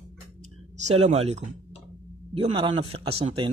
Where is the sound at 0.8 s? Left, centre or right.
Right.